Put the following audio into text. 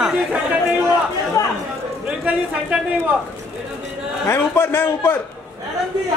Centre नहीं हुआ Priyanka ji, centre नहीं हुआ। मैम ऊपर, मैम ऊपर।